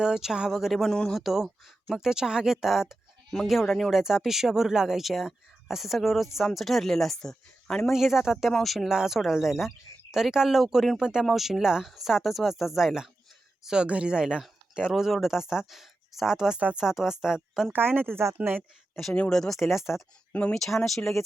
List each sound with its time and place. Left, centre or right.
0.0 s speech: centre
7.9 s speech: centre
13.7 s speech: centre
17.7 s speech: right
19.3 s speech: centre